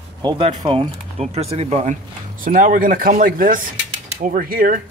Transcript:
Hold that phone. Don't press any button. So now we're gonna come like this over here.